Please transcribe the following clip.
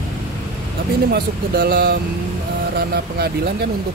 Tapi ini masuk ke dalam ranah pengadilan kan untuk